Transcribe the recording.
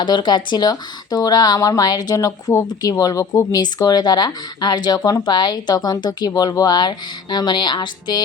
আদর খাচ্ছিল। তো ওরা আমার মায়ের জন্য খুব কি বলবো, খুব মিস করে তারা। আর যখন পায় তখন তো কি বলবো আর মানে আসতে।